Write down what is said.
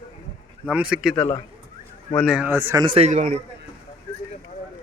ನಮ್ಗೆ ಸಿಕ್ಕಿತ್ತಲ್ಲ ಮೊನ್ನೆ ಆ ಸಣ್ಣ ಸೈಜ್ ಬಂಗಡಿ.